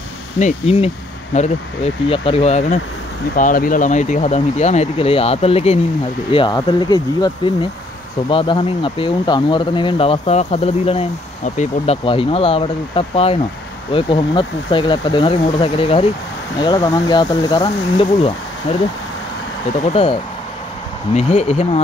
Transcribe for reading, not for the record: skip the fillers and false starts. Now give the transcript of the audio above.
නේ ඉන්නේ. හරිද? ඔය කීයක් හරි හොයාගෙන මේ කාලා බීලා ළමයි ටික හදන් හිටියාම ඇති කියලා. ඒ ආතල් එකේ ඉන්නේ. හරිද? ඒ ආතල් එකේ ජීවත් වෙන්නේ සොබා දහමෙන් අපේ උන්ට අනුවර්තනය වෙන්න අවස්ථාවක් හදලා දීලා නෑනේ. අපේ පොඩ්ඩක් වහිනවා, ලාවට චුට්ටක් පායනවා. ඔය කොහොම වුණත් පුට් සයිකලයක් පැදගෙන හරි මෝටර් සයිකලයක හරි නැගලා තමන්ගේ ආතල් එක අරන් ඉන්න පුළුවන්. හරිද? එතකොට මෙහෙ එහෙම.